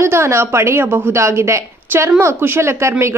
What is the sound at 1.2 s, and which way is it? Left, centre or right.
A woman's voice, right.